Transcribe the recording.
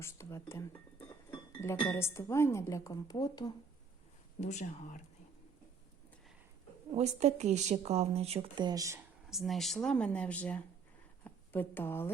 Коштувати. Для користування, для компоту дуже гарний. Ось такий ще кавничок теж знайшла, мене вже питали.